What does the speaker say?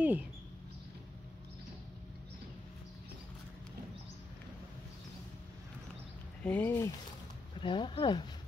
Hey, braaf.